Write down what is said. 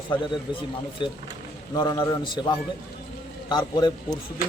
10,000-এর বেশি মানুষের নরনারায়ণ সেবা হবে। তারপরে পরশুদিন।